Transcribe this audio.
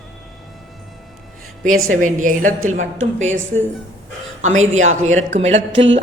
பேச வேண்டிய இடத்தில் மட்டும் பேசு, அமைதியாக இருக்கும் இடத்தில்.